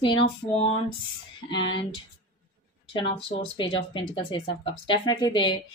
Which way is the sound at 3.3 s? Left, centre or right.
Left.